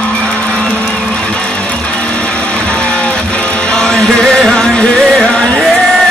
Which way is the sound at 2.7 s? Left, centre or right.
Centre.